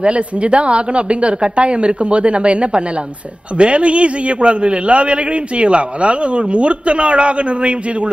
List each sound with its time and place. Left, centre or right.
0.0 s a man's voice: right